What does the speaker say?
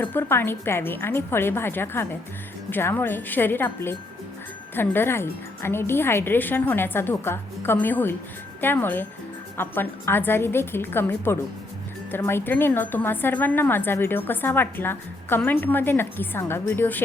भरपूर पाणी प्यावे आणि फळे भाज्या खाव्यात, ज्यामुळे शरीर आपले थंड राहील आणि डिहायड्रेशन होण्याचा धोका कमी होईल. त्यामुळे आपण आजारी देखील कमी पडू. तर मैत्रिणींनो, तुम्हा सर्वांना माझा व्हिडिओ कसा वाटला कमेंटमध्ये नक्की सांगा. व्हिडिओ.